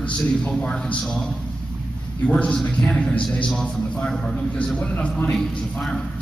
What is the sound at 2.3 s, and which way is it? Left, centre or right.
A man's voice, centre.